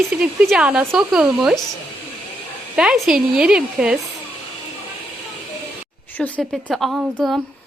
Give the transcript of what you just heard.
Annesinin kucağına sokulmuş. Ben seni yerim kız. Şu sepeti aldım.